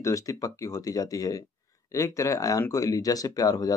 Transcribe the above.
दोस्ती पक्की होती जाती है। एक तरह अयान को एलिजा से प्यार हो जाता।